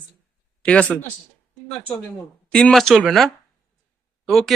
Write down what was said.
ঠিক আছে। 3 মাস চলবে। 3 মাস চলবে না? ওকে।